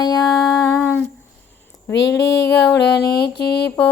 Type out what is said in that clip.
वेडी गवळणीची.